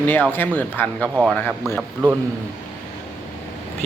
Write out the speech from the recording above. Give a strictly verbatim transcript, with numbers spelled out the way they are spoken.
นี้เอาแค่หมื่นพันก็พอนะครับหมื่นรุ่น